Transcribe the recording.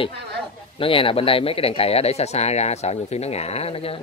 Nó nghe nè, bên đây mấy cái đèn cày á để xa xa ra, sợ nhiều khi nó ngã nó.